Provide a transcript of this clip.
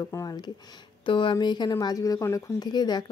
এরকম আর কি। তো আমি এখানে মাছগুলোকে অনেকক্ষণ থেকেই দেখলাম।